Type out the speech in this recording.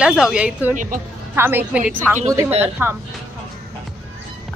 जाऊया इथून. हे बघ. थांब एक मिनिट, सांगू दे मला, थांब.